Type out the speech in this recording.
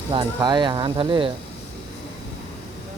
ร้านขายอาหารทะเล